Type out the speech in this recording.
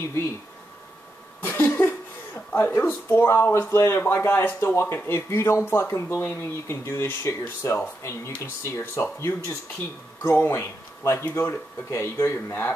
TV. It was 4 hours later, my guy is still walking. If you don't fucking believe me, you can do this shit yourself, and you can see yourself. You just keep going. Like, you go to, okay, you go to your map.